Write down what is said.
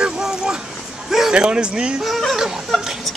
They're on his knees. Come on.